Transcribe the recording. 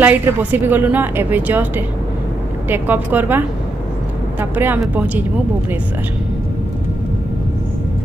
ଫ୍ଲାଇଟ୍ରେ ବସି ବି ଗଲୁନ, ଏବେ just take off କରବା, ତାପରେ ଆମେ ପହଞ୍ଚିଯିମୁ ଭୁବନେଶ୍ୱର।